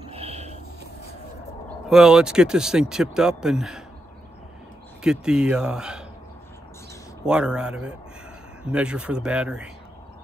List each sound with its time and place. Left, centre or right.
0.1 s a sound: centre
1.9 s speech: centre
5.0 s speech: centre
7.2 s speech: centre